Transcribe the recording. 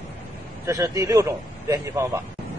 这是第六种练习方法。